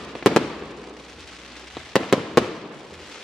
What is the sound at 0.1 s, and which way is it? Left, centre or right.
Fireworks, centre.